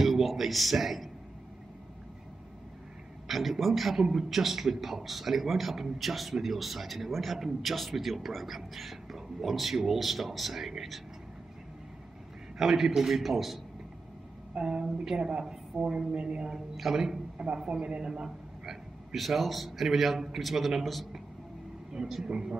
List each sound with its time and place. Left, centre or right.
0.0 s speech: centre
3.3 s a man's voice: centre
12.5 s a man's voice: centre
14.6 s a woman's voice: centre
17.4 s a man's voice: right
19.1 s a man's voice: centre
22.2 s a woman's voice: right